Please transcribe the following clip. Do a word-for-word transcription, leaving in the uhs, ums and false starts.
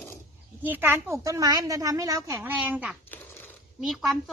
วิธีการปลูกต้นไม้มันจะทำให้เราแข็งแรงจ้ะ มีความสุข